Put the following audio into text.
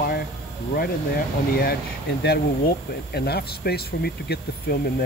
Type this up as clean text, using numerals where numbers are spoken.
Wire right in there on the edge, and that will open enough space for me to get the film in there.